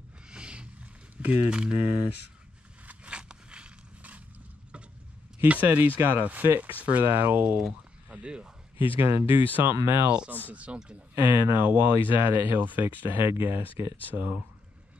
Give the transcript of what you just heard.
Goodness. He said he's got a fix for that old. I do. He's going to do something else. Something, something. And while he's at it, he'll fix the head gasket, so.